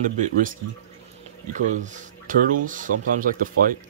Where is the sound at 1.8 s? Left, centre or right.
Right.